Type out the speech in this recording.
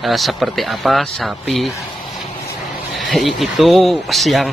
seperti apa sapi itu siang.